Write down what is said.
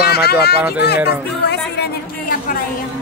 Mamá, tu papá no te dijeron. Castigo eso y la energía para ella.